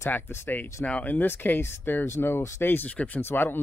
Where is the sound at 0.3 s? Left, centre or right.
Left.